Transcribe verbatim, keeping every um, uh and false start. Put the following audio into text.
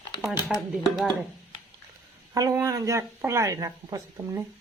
પાંચ સાત દિન ગાળે. હાલો, હું આને જરાક પલાળી નાખું, પછી તમને.